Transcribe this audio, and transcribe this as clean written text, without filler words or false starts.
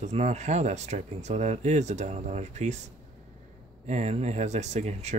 Does not have that striping, so that is the Dino Dinoder's piece. And it has their signature